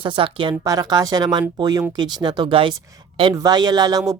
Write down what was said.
Sasakyan para kasya naman po yung cage na to, guys. And via Lalamove.